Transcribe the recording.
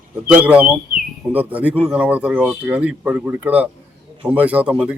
పెద్ద గ్రామం, కొందరు ధనికులు కనబడతారు కావచ్చు, కానీ ఇప్పటికి కూడా ఇక్కడ 90% మందికి.